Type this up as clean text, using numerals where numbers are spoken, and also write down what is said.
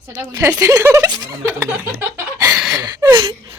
Fashion house.